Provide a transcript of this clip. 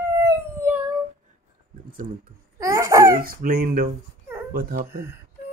Unsa man to? I-explain daw what happened.